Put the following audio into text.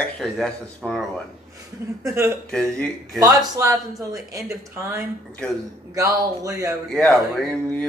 Actually, that's a smart one. 5 slaps until the end of time. Cause golly, I would. Yeah, when you.